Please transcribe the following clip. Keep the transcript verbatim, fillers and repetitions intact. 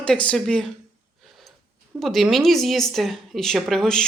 Так собі. Буде і мені з'їсти, і ще пригощу.